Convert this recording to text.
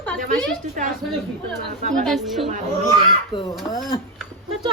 দেখি।